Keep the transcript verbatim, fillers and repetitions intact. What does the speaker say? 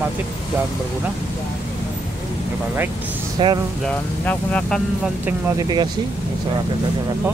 Informatif dan berguna. Jangan lupa like, share, dan nyalakan lonceng notifikasi.